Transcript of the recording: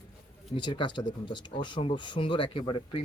নিচের কাজটা দেখুন, জাস্ট অসম্ভব সুন্দর, একেবারে।